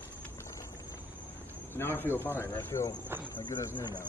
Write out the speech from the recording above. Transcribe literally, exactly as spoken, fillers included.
Now I feel fine. I feel as good as new now.